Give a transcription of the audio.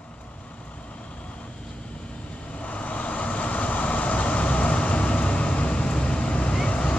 (no speech)